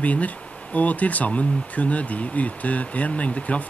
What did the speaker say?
Og til sammen kunne de yte en mengde kraft.